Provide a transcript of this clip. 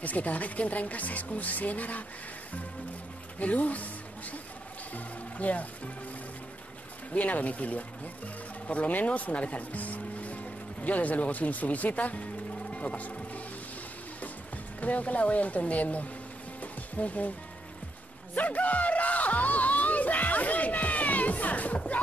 Es que cada vez que entra en casa es como si se llenara de luz, no sé. Ya. Viene a domicilio, ¿eh? Por lo menos una vez al mes. Yo, desde luego, sin su visita, no paso. Creo que la voy entendiendo. ¡Socorro! ¡Déjeme!